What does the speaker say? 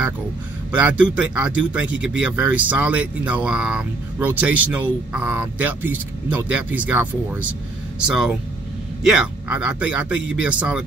Tackle. But I do think he could be a very solid, rotational depth piece guy for us. So, yeah, I think he could be a solid.